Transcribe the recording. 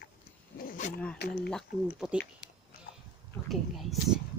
Mga lalaking puti. Okay guys.